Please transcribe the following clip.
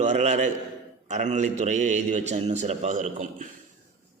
வரலாறை அறநிலைத்துறையே எழுதி வச்சா இன்னும் சிறப்பாக இருக்கும்.